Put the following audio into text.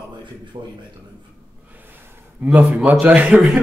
Wakefield before you made the move? Nothing much, eh?